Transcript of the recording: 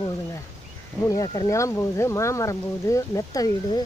போகுதுங்க. 3 ஏக்கர் நிலம் போகுது, மாமரம் போகுது, மெத்த வீடு.